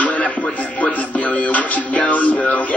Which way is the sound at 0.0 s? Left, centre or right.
Left.